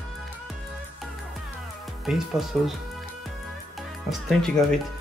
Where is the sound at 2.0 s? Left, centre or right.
Centre.